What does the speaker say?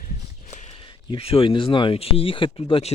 І все, і не знаю, чи їхати туди, чи.